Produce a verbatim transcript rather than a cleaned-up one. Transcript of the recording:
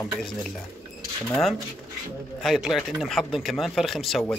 بإذن الله. تمام. هاي طلعت اني محضن كمان فرخ مسود.